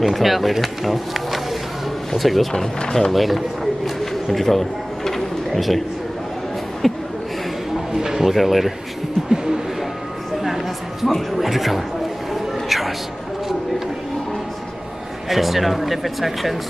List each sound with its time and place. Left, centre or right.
0.0 s speech: centre
2.5 s speech: centre
3.1 s a sound: centre
6.8 s a sound: centre
7.9 s speech: centre
9.3 s music: centre
10.4 s a sound: centre
11.1 s speech: centre
12.4 s music: centre
15.2 s speech: centre